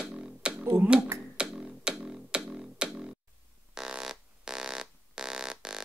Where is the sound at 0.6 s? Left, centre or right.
Right.